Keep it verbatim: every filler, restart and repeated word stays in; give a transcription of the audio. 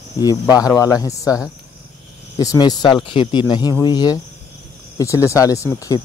ये बाहर वाला हिस्सा है, इसमें इस साल खेती नहीं हुई है, पिछले साल इसमें खेती।